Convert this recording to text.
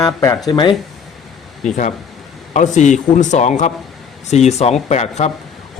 58 ใช่ไหม นี่ครับ เอา4คูณ2ครับ4 2 8ครับ